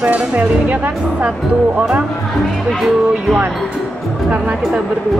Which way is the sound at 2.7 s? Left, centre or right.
Centre.